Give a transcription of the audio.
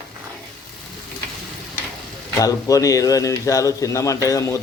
కలుపుకొని 20 నిమిషాలు చిన్న మంట మీద మూత.